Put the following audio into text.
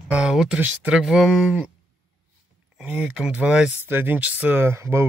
Утре ще тръгвам и към 12-1 часа.